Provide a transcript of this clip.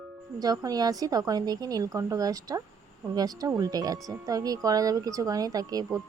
যখনই আসি তখনই দেখি নীলকণ্ঠ গাছটা, ফুল গাছটা উল্টে গেছে। তো কী করা যাবে, কিছু করেনি, তাকে।